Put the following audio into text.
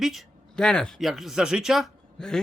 Teraz. Jak za życia?